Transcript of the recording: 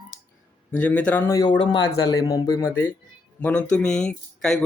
म्हणजे मित्रांनो, एवढं महाग झालं आहे मुंबईमध्ये, म्हणून तुम्ही काही.